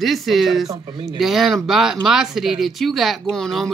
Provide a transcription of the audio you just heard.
This is the animosity that you got going on.